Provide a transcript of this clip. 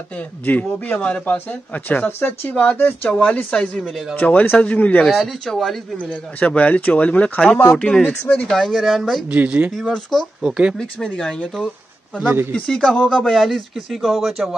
हैं जी, वो भी हमारे पास है। अच्छा, सबसे अच्छी बात है 44 साइज भी मिलेगा, 44 साइज भी मिल जाएगा, 42 44 भी मिलेगा। अच्छा, 42 44 मतलब खाली कोटी मिक्स में दिखाएंगे रेहान भाई। जी जी, व्यूअर्स को ओके मिक्स में दिखाएंगे, तो मतलब किसी का होगा 42, किसी का होगा 44।